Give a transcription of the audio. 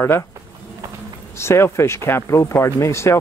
Sailfish capital, pardon me,